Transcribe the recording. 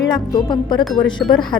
लागतो, पण परत वर्षभर हा.